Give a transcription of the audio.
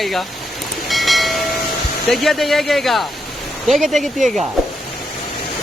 ಈಗ ತೆಗಿಯದೆ ಹೇಗೆ? ಈಗ ಹೇಗೆ ತೆಗಿತೀಯ ಈಗ?